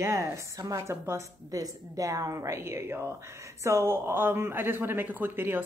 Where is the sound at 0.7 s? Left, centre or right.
Right.